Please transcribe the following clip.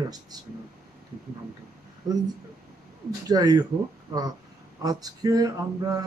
আসছে না ঠিক নামটা। যাই হোক, আজকে আমরা